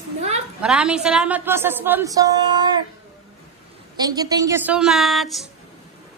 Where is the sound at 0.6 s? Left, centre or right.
Centre.